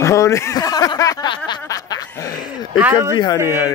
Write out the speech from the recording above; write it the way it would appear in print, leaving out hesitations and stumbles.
Honey. It could be honey, honey.